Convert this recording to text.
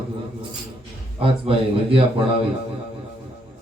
પાંચમા એ વિદ્યા ભણાવી.